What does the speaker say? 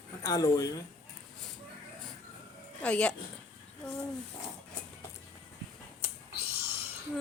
มันอร่อยไหม เอาอีกแล้ว